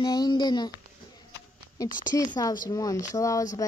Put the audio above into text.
It's 2001, so that was about.